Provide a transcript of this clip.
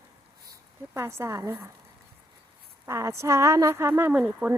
คือป่าช้านะคะ ป่าช้านะคะ มามื้อนี้ฝน